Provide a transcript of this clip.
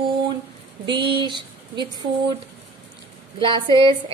Spoon, dish with food, glasses.